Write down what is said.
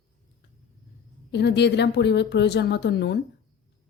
এখানে দিয়ে দিলাম প্রয়োজন মতো নুন।